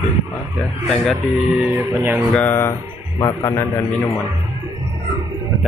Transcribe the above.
Ya, tangga di penyangga makanan dan minuman.